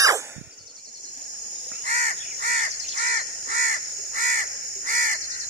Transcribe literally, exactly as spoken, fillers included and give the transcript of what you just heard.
(no speech)